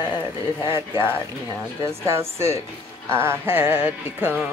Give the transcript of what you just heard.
It had gotten, and just how sick I had become.